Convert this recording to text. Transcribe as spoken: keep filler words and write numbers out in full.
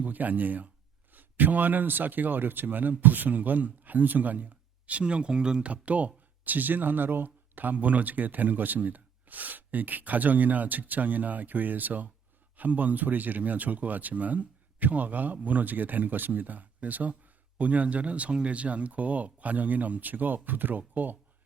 천국이 아니에요. 평화는 쌓기가 어렵지만은 부수는 건 한순간이에요. 십 년 공든탑도 지진 하나로 다 무너지게 되는 것입니다. 가정이나 직장이나 교회에서 한번 소리 지르면 좋을 것 같지만 평화가 무너지게 되는 것입니다. 그래서 온유한 자는 성내지 않고 관용이 넘치고 부드럽고.